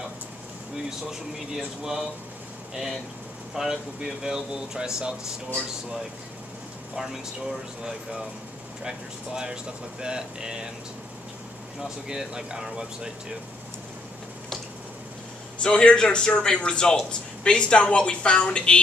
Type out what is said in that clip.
We use social media as well, and product will be available. Try to sell to stores like farming stores, like Tractor Supply or stuff like that, and you can also get it like on our website too. So here's our survey results. Based on what we found,